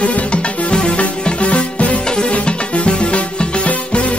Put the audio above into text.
(no speech)